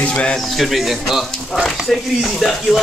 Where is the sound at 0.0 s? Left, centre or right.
Left.